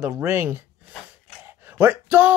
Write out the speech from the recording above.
The ring. Wait, oh!